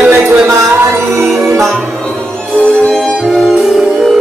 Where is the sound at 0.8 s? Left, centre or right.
Right.